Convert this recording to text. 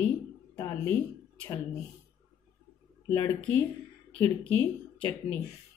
ताली, छलनी। लड़की, खिड़की, चटनी।